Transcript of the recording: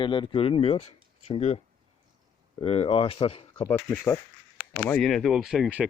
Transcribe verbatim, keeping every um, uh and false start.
Yerler görünmüyor. Çünkü e, ağaçlar kapatmışlar. Ama yine de oldukça yüksek.